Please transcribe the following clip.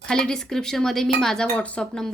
खाली डिस्क्रिप्शनमध्ये मी माझा व्हॉट्सअप नंबर.